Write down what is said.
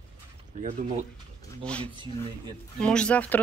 Я думал, будет сильный этот. Может, завтра.